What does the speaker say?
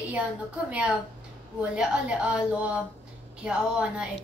ʻia no ka mea ua leʻaleʻa loa ke aʻo ʻana e.